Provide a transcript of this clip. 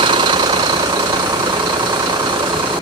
(no speech)